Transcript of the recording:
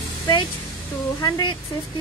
Page 250.